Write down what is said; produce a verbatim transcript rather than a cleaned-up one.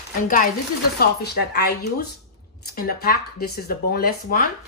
And guys, this is the saltfish that I use in the pack. This is the boneless one.